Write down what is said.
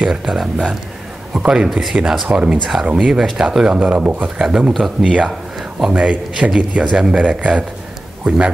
Értelemben. A Karinthy Színház 33 éves, tehát olyan darabokat kell bemutatnia, amely segíti az embereket, hogy meg.